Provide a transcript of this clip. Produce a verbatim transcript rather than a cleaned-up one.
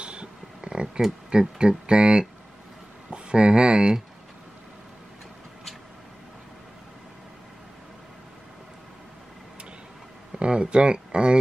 I don't.